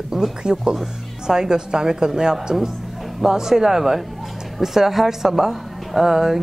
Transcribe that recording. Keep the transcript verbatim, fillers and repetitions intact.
Yok olur. Saygı göstermek adına yaptığımız bazı şeyler var. Mesela her sabah e,